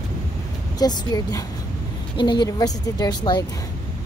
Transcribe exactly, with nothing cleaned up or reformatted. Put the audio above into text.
Just weird. In a university, there's like